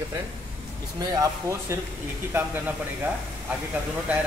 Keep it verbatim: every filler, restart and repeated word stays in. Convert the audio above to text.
Friend, इसमें आपको सिर्फ एक ही काम करना पड़ेगा, आगे का दोनों टायर।